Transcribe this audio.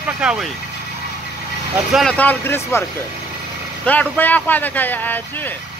پکاوي. افضل تال ګریس ورکړ. دا ډوبه یا خوا ده که عاجي.